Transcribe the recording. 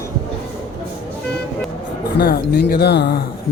ஆனால் நீங்கள் தான்.